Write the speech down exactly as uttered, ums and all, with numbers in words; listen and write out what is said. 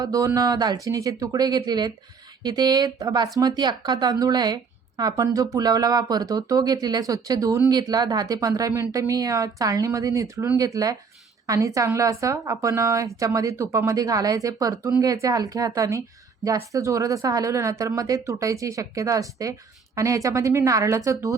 दोन दालचिनीचे तुकडे घेतलेले आहेत. इथे बासमती अख्खा तांदूळ आहे, आपण जो पुलावला वापरतो तो घेतलेला आहे. स्वच्छ धुवून घेतला, दहा ते पंधरा मिनटं मी चाळणीमध्ये निथळून घेतला आहे. आणि चांगलं असं आपण ह्याच्यामध्ये तुपामध्ये घालायचे, परतून घ्यायचे हलक्या हाताने. जास्त जोरात असं हलवलं ना तर मग ते तुटायची शक्यता असते. आणि ह्याच्यामध्ये मी नारळाचं दूध.